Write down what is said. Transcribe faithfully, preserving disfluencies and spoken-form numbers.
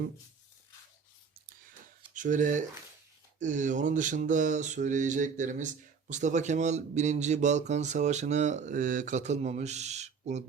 Şöyle e, onun dışında söyleyeceklerimiz, Mustafa Kemal birinci. Balkan Savaşı'na e, katılmamış. Unut.